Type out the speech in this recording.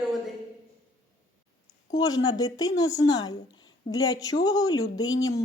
Кожна дитина знає, для чого людині.